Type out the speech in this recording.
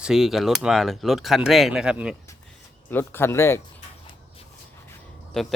ซื้อกันรถมาเลย รถคันแรกนะครับนี่ รถคันแรก ตั้งแต